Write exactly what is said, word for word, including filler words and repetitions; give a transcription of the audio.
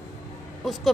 उसको।